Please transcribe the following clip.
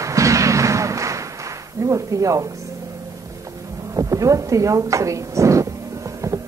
Ļoti jauks. Ļoti jauks rīts.